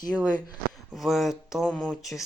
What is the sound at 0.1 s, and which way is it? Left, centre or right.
Speech, centre.